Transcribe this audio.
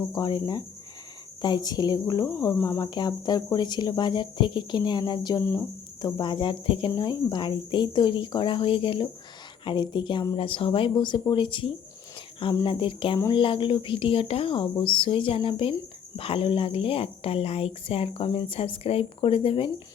করে না। তাই ছেলেগুলো ওর মামাকে আবদার করেছিল বাজার থেকে কিনে আনার জন্য। তো বাজার থেকে নয়, বাড়িতেই তৈরি করা হয়ে গেল। আর এদিকে আমরা সবাই বসে পড়েছি। আপনাদের কেমন লাগলো ভিডিওটা অবশ্যই জানাবেন। ভালো লাগলে একটা like, share, comment, subscribe করে দেবেন।